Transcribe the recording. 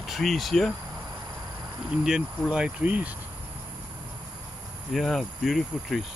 Trees here, Indian Pullai trees. Yeah, beautiful trees.